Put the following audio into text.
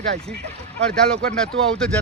ગાય છે. અડધા લોકો નતું આવું તો.